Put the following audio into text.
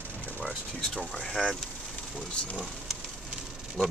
The last tea storm I had was